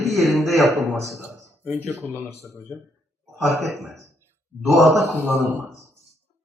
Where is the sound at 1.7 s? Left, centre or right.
Left.